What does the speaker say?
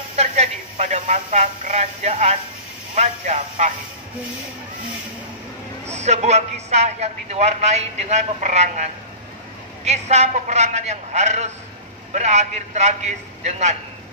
Terjadi pada masa Kerajaan Majapahit. Sebuah kisah yang diwarnai dengan peperangan. Kisah peperangan yang harus berakhir tragis dengan